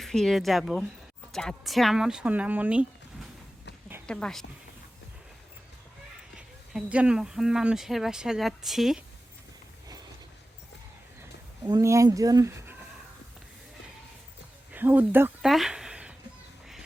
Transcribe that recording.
ফিরে যাব। যাচ্ছে আমার সোনামণি একটা বাসা, একজন মহান মানুষের বাসা যাচ্ছি। উনি একজন উদ্যোক্তা।